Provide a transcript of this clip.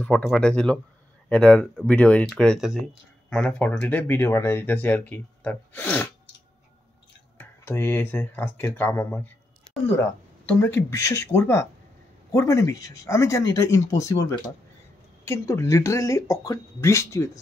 Photo পাঠাইছিল, এটার video edit করে দিতেছি, মানে ফটোটিতে ভিডিও বানিয়ে দিতেছি আর কি। তো এই হচ্ছে আজকের কাম আমার। বন্ধুরা, তোমরা কি বিশ্বাস করবা? করবে না বিশ্বাস? আমি জানি এটা ইম্পসিবল ব্যাপার, কিন্তু লিটারেলি অখন বৃষ্টি হইতেছে।